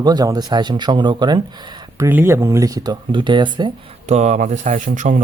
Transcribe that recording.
যে আমাদের সাজেশন সংগ্রহ করেন, প্রিলি এবং লিখিত দুইটাই আছে। তো আমাদের সাজেশন সংগ্রহ।